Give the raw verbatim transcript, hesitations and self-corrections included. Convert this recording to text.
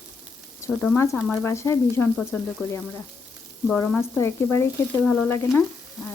ছোটো মাছ আমার বাসায় ভীষণ পছন্দ করি আমরা, বড় মাছ তো একেবারেই খেতে ভালো লাগে না। আর